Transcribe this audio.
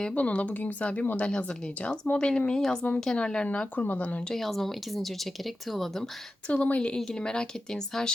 Bununla bugün güzel bir model hazırlayacağız. Modelimi yazmamın kenarlarına kurmadan önce yazmamı iki zincir çekerek tığladım. Tığlama ile ilgili merak ettiğiniz her